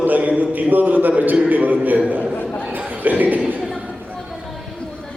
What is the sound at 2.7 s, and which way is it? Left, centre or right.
Chuckle, right.